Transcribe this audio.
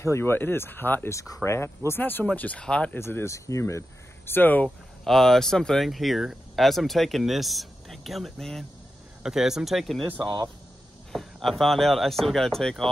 Tell you what, it is hot as crap. Well, it's not so much as hot as it is humid. So, something here, as I'm taking this, dadgummit, man. Okay, as I'm taking this off, I found out I still got to take off.